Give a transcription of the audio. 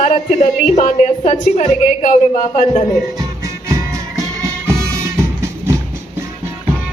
ಸಾರಥ್ಯದಲ್ಲಿ ಮಾನ್ಯ ಸಚಿವರಿಗೆ ಗೌರವ ವಂದನೆ.